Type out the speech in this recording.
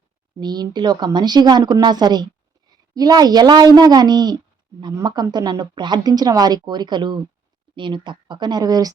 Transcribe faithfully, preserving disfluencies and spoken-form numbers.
నీ ఇంటిలో ఒక మనిషిగా అనుకున్నా సరే, ఇలా ఎలా అయినా కానీ నమ్మకంతో నన్ను ప్రార్థించిన వారి కోరికలు నేను తప్పక నెరవేరుస్తాను.